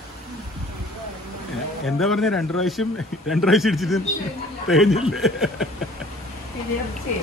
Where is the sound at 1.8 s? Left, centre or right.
Centre.